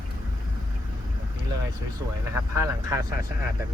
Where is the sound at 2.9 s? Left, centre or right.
Centre.